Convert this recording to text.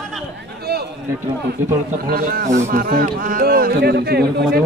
ନେଟରଙ୍କ ବିଫଳତା ଫଳରେ ଆଉ ଏକ ପଏଣ୍ଟ ଚାଲିଯାଇଛି।